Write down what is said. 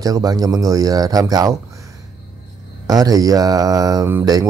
Cho các bạn và mọi người tham khảo. Thì điện.